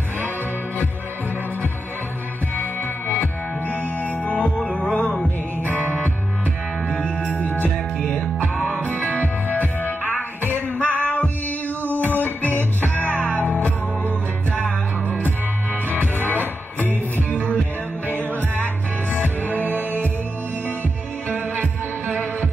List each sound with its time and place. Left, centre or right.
3.6 s music: left
6.9 s music: left
7.3 s music: left
9.0 s music: right
10.8 s music: left
15.9 s music: right
18.0 s music: right